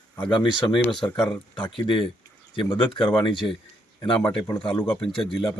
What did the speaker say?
આગામી સમયમાં સરકાર તાકીદે જે મદદ કરવાની છે એના માટે પણ તાલુકા પંચાયત, જિલ્લા.